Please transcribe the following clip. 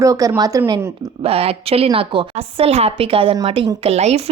Broker మాత్రం నేను actually నాకు అస్సలు హ్యాపీ కాదనమాట. ఇంకా లైఫ్.